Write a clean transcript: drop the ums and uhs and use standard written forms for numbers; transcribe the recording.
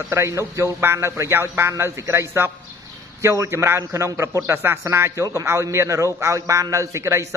ត្រីនោះ ចូលបាននៅប្រយោជន៍ បាននៅសេចក្តីសុខ ចូលចម្រើនក្នុងព្រះពុទ្ធសាសនា ចូលកុំឲ្យមានរោគ ឲ្យបាននៅសេចក្តីសុខ។